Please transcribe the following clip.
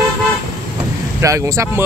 Trời cũng sắp mưa.